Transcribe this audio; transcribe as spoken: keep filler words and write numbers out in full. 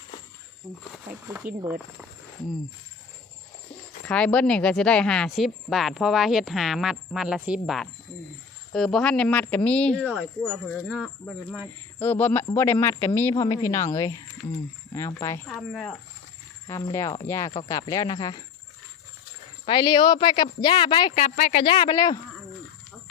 ไปกูกินเบิด อืมขายเบิดนี่ก็จะได้ห้าสิบบาท เพราะว่าเฮ็ดหามัดมัดละสิบบาท เออบ่ทันได้มัดก็มี ร้อยกว่าผลเนาะบ่ได้มา เออบ่บ่ได้มัดก็มีพ่อแม่พี่น้องเอ้ยอืมเอาไป ทำแล้ว ทำแล้วย่าก็กลับแล้วนะคะ ไปลีโอไปกับย่าไปกลับไปกับย่าไปเร็ว อัน